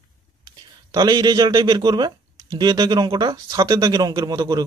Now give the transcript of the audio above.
তাহলে এই রেজাল্টটাই বের করবে। দুইয়ের দাগের অঙ্কটা সাতের দাগের অঙ্কের মতো করে।